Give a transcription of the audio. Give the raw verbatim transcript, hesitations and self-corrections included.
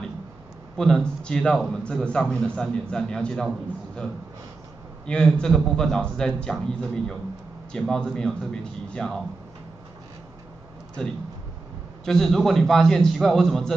里？不能接到我们这个上面的三点三，你要接到五伏特。因为这个部分老师在讲义这边有，简报这边有特别提一下哦。这里就是如果你发现奇怪，我怎么侦